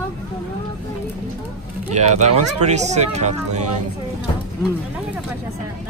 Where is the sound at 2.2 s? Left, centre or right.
Right.